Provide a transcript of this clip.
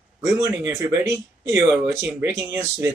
Good morning, everybody. You are watching Breaking News with